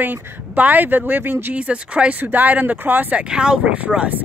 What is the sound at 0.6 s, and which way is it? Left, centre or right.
Speech, right.